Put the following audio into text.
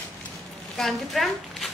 Kanchipuram.